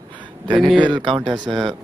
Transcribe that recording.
Then it will count as a